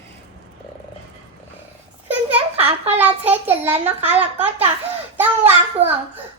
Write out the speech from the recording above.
เพื่อนๆค่ะพอเราเทเสร็จแล้วนะคะ เราก็จะต้องวางห่วง